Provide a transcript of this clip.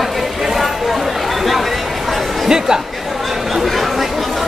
Dica.